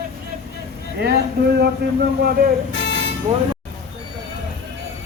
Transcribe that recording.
1, 2 ও 3 নং ওয়ার্ডের।